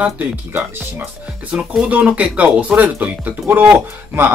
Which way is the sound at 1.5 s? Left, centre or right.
Centre.